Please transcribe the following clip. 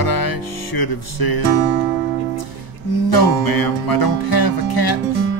I should have said. No, ma'am, I don't have a cat.